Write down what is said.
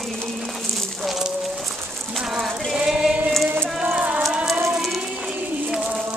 Madre del Paradiso.